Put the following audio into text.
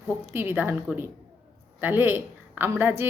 ভক্তি বিধান করি। তাহলে আমরা যে